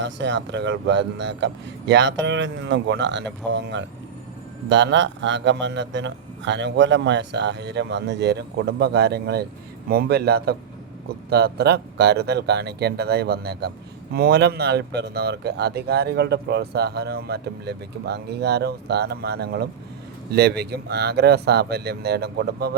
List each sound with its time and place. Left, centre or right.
0.0 s speech: right